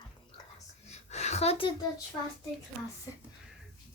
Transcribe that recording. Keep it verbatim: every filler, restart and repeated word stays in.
Chodzę do czwartej klasy.